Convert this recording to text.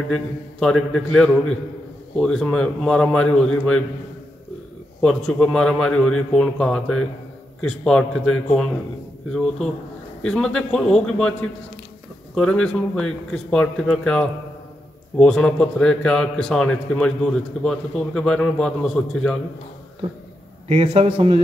तारीख डिक्लेयर होगी और इसमें मारा मारी हो रही भाई, पर्चों पर मारा मारी हो रही है, कौन कहाँ थे, किस पार्टी थे, कौन वो, तो इसमें देखो होगी बातचीत करेंगे इसमें भाई किस पार्टी का क्या घोषणा पत्र है, क्या किसान हित की मजदूर हित की बात है, तो उनके बारे में बाद में सोची जाएगी। तो ठीक है साहब, समझ।